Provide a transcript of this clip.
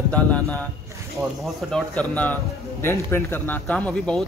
गद्दा लाना और बहुत सा डॉट करना, डेंट पेंट करना, काम अभी बहुत।